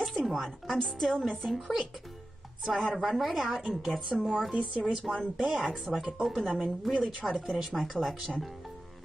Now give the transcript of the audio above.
Missing one. I'm still missing Creek. So I had to run right out and get some more of these Series 1 bags so I could open them and really try to finish my collection.